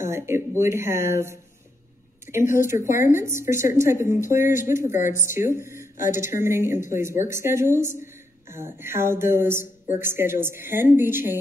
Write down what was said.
It would have imposed requirements for certain type of employers with regards to determining employees' work schedules, how those work schedules can be changed.